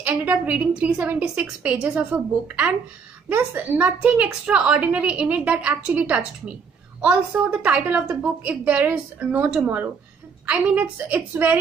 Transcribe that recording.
Ended up reading 376 pages of a book and there's nothing extraordinary in it that actually touched me. Also, the title of the book, If There Is No Tomorrow. I mean, it's very